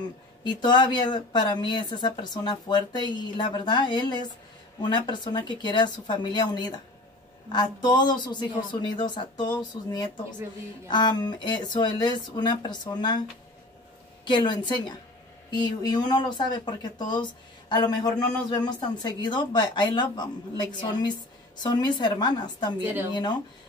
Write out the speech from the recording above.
Y todavía para mí es esa persona fuerte y la verdad él es una persona que quiere a su familia unida. A todos sus hijos unidos, a todos sus nietos. Really, yeah. So él es una persona que lo enseña. Y uno lo sabe porque todos a lo mejor no nos vemos tan seguido, but I love them. Like son mis hermanas también, Ditto. You know.